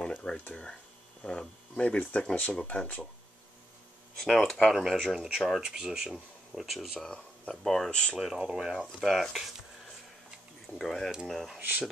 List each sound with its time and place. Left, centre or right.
0.0 s a sound: centre
1.2 s speech: centre
4.2 s speech: centre
5.1 s speech: centre
7.1 s speech: centre
7.9 s speech: centre
8.2 s speech: centre
10.8 s speech: centre